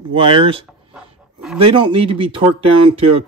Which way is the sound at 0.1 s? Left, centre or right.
Centre.